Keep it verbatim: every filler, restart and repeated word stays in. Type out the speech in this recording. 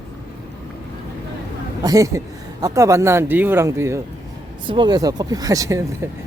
아니, 아까 만난 리우랑도 스벅에서 커피 마시는데.